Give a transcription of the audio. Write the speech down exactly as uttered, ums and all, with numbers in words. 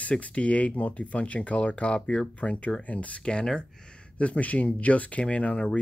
sixty-eight multifunction color copier, printer, and scanner. This machine just came in on a